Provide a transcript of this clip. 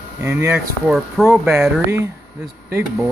And the X4 Pro battery, this big boy.